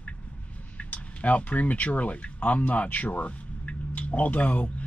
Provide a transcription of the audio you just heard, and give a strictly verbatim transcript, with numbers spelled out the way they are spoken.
Out prematurely. I'm not sure. Although